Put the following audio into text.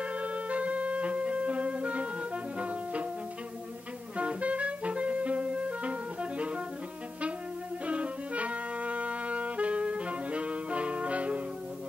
(no speech)